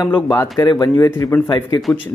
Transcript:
हम लोग बात करें One UI 3.5 के कुछ